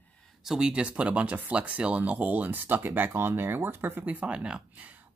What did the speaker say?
So we just put a bunch of Flex Seal in the hole and stuck it back on there. It works perfectly fine now.